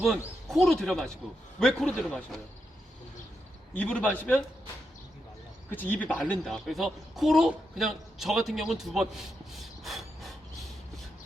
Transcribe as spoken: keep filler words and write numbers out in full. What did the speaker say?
코로 들여 마시고. 왜 코로 들여 마셔요? 입으로 마시면 그치, 입이 마른다. 그래서 코로 그냥 저 같은 경우는 두 번.